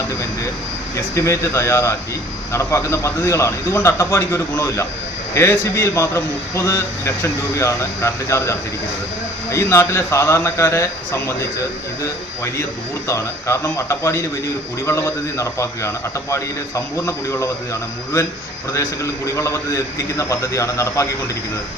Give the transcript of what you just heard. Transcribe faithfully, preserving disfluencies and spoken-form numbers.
Department estimate തയ്യാറാക്കി നടപ്പാക്കുന്ന പദ്ധതികളാണ്. ഇതുകൊണ്ട് അട്ടപ്പാടിക്ക് ഒരു ഗുണമില്ല. K S E ബിയിൽ മാത്രം മുപ്പത് ലക്ഷം രൂപയാണ് കറണ്ട് ചാർജ് അടച്ചിരിക്കുന്നത്. ഈ നാട്ടിലെ സാധാരണക്കാരെ സംബന്ധിച്ച് ഇത് വലിയ ധൂർത്താണ്. കാരണം അട്ടപ്പാടിയിൽ വലിയൊരു കുടിവെള്ള പദ്ധതി നടപ്പാക്കുകയാണ്. അട്ടപ്പാടിയിലെ സമ്പൂർണ്ണ കുടിവെള്ള പദ്ധതിയാണ്. മുഴുവൻ പ്രദേശങ്ങളിലും കുടിവെള്ള പദ്ധതി എത്തിക്കുന്ന പദ്ധതിയാണ് നടപ്പാക്കിക്കൊണ്ടിരിക്കുന്നത്.